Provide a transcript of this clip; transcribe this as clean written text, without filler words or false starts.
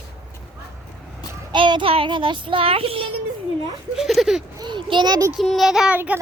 Evet arkadaşlar. Kimlerimiz yine. Gene bikinileri arkadaşlar.